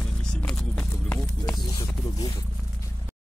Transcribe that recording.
Не сильно глубоко в любом случае. Да здесь откуда глубоко?